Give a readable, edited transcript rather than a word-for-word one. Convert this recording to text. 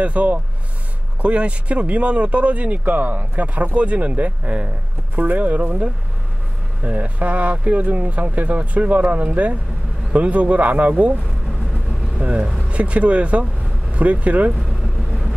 에서 거의 한 10km 미만으로 떨어지니까 그냥 바로 꺼지는데, 예. 볼래요 여러분들? 예, 싹 띄워준 상태에서 출발하는데 변속을 안 하고, 예, 10km에서 브레이크를.